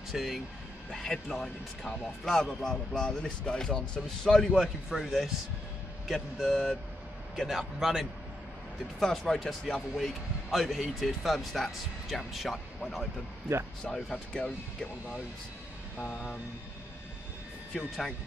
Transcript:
The headlining's come off, blah, blah, blah, blah, blah. The list goes on. So we're slowly working through this, getting it up and running. Did the first road test the other week, overheated, thermostats jammed shut, went open. Yeah. So we've had to go get one of those. Fuel tank.